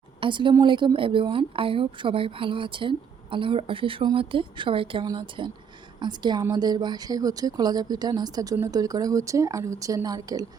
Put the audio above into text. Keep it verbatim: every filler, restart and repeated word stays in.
আসসালামু আলাইকুম everyone, I hope সবাই ভালো আছেন। আল্লাহর অশেষ রহমতে সবাই কেমন আছেন? আজকে আমাদের বাসায় হচ্ছে খোলাজা পিঠা নাস্তার জন্য তৈরি করা হচ্ছে, আর হচ্ছে নারকেল।